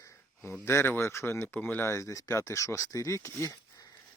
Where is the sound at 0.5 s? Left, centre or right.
Left.